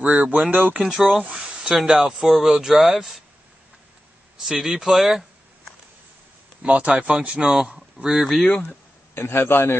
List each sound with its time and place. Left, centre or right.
0.0 s speech: right
0.8 s speech: centre
4.4 s speech: centre
6.6 s speech: right
8.2 s speech: centre
8.6 s speech: left